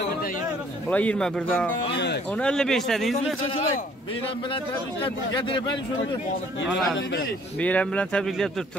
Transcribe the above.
Bular 21'dan. Onu 55 dedingizmi? Bayram bilan tabriklab, getirib bering shuni. Bayram bilan tabriklab turibdi.